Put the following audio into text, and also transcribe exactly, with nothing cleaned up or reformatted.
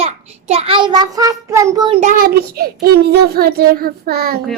Der Ei war fast beim Boden, da habe ich ihn sofort gefangen.